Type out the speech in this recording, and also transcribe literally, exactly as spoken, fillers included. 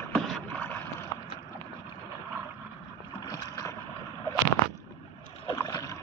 (no speech)